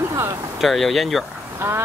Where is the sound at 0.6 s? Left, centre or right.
Centre.